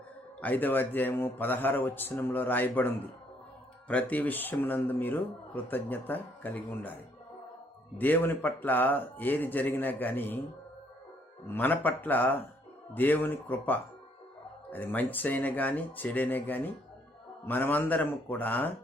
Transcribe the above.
5వ అధ్యాయము 16వ వచనంలో రాయబడింది. ప్రతి విషయమునందు మీరు కృతజ్ఞత కలిగి ఉండాలి. దేవుని పట్ల ఏది జరిగినా కానీ మన పట్ల దేవుని కృప, అది మంచి అయినా కానీ చెడైనా కానీ మనమందరము కూడా.